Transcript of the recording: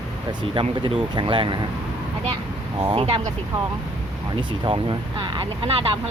แต่สีดำก็จะดูแข็งแรงนะฮะ อันเนี้ย อ๋อ สีดำกับสีทอง อ๋อ นี่สีทองใช่ไหม อันนี้ข้างหน้าดำข้าง